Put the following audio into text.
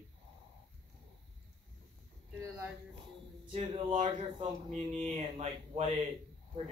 To the larger film. To the larger film community and like what it